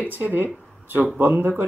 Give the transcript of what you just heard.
ছেড়ে চোখ বন্ধ করে।